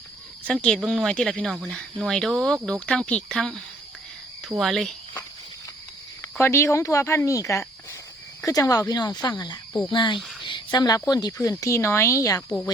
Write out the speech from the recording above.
สังเกตเบิ่งหน่วยที่ละพี่น้องพุ่นนะหน่วยดกดกทั้งพริกทั้ง ถั่วเลย ข้อดีของถั่วพันธุ์นี้ก็ คือจังเว้าพี่น้องฟังอ่ะล่ะปลูกง่ายสำหรับคนที่พื้นที่น้อยอยากปลูกไว้